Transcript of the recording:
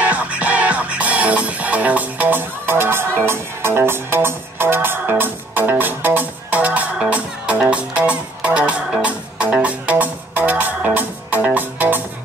(no speech)